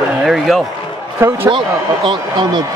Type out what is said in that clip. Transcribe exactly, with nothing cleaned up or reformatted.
There you go. Coach, well, uh, on the.